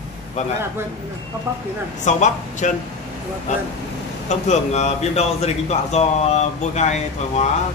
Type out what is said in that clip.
Vâng ạ. À, quên, bắp bắp thế này. Sau bắp chân. Thông thường viêm đau dây thần kinh tọa do vôi gai thoái hóa.